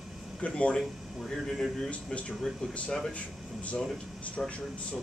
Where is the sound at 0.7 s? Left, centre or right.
Centre.